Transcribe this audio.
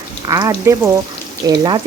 আর দেব এলাচ।